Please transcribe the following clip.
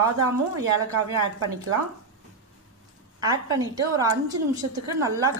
பாதாமும் ஏலக்காவையும் add பண்ணிக்கலாம். Add பண்ணிவிட்டு ஒரு 5 நிமிஷத்துக்கு நல்லா